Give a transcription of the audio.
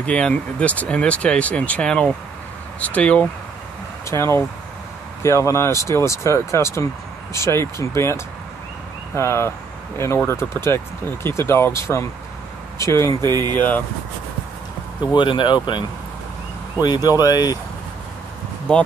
Again, in this case in channel steel, channel galvanized steel is custom shaped and bent in order to protect and keep the dogs from chewing the wood in the opening. We built a bumper.